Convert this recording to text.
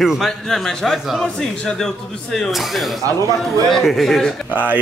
Mas já, como assim? Já deu tudo isso aí, ô Estrela? Alô, Matuê! Aí.